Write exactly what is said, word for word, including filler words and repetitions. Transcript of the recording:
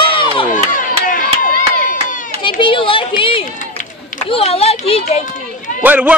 Oh. J P, you lucky. You are lucky, J P. Way to work.